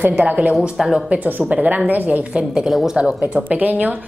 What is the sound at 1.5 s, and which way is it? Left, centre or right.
Speech, right.